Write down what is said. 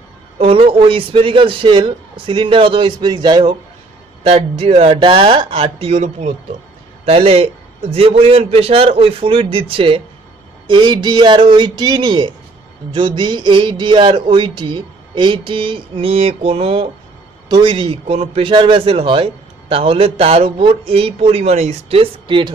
হলো ওই spherical shell, cylinder অথবা স্ফেরিক যাই হোক, তার ডায়া আর টি হলো পুরুত্ব। তাহলে যে পরিমাণ প্রেশার ওই ফ্লুইড দিচ্ছে, এই ডি আর ওই টি নিয়ে, যদি এই ডি আর ওই টি, এই টি নিয়ে কোনো তৈরি কোনো প্রেশার ভেসেল হয়, তাহলে তার উপর এই পরিমাণে স্ট্রেস ক্রিয়েট।